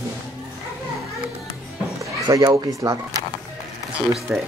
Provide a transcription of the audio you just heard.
Ik zal jou ook eens laten. Zo is het.